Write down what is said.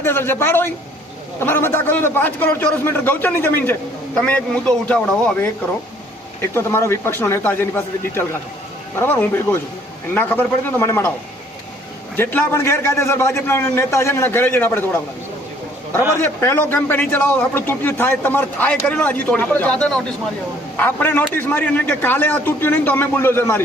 છે, પાડો ઈ. તમારા મતા કહ્યું તો 5 કરોડ ચોરસ મીટર ગૌચરની જમીન છે. તમે એક મુદ્દો ઉઠાવડાવો. હવે એક કરો, એક તો તમારો વિપક્ષનો નેતા છે, એની પાસેથી ડિટેલ કાઢો, બરાબર? હું ભેગો છું, એને ના ખબર પડે તો મને મળાવો. જેટલા પણ ગેરકાયદેસર ભાજપના નેતા છે ને, એના ઘરે જઈને આપણે તોડાવડાવીએ, બરાબર છે? પહેલો કેમ્પેન ચલાવો. આપણું તૂટ્યું થાય, તમારે થાય કરી લો, હજી તોડી આપણે જાતે નોટિસ મારી આવવાની. આપણે નોટિસ મારી અને કે કાલે આ તૂટ્યું નહીં તો અમે બુલડોઝર મારી.